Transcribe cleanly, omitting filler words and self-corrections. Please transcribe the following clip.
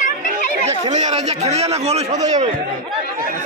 খেলে যা রাজা, খেলে যা না, গোলে শোধ হয়ে যাবে।